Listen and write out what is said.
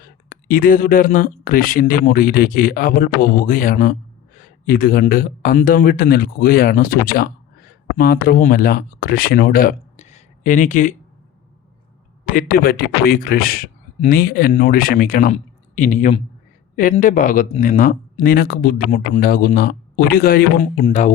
ഇതേ തുടർന്ന് കൃഷിന്റെ മുറിയിലേക്ക് അവൾ പോവുകയാണ്. ഇത് കണ്ട് അന്തം വിട്ട് നിൽക്കുകയാണ് സുജ. മാത്രവുമല്ല കൃഷിനോട്, എനിക്ക് തെറ്റ് പറ്റിപ്പോയി കൃഷ്, നീ എന്നോട് ക്ഷമിക്കണം. ഇനിയും എന്റെ ഭാഗത്ത് നിന്ന് നിനക്ക് ബുദ്ധിമുട്ടുണ്ടാകുന്ന ഒരു കാര്യവും ഉണ്ടാവുക.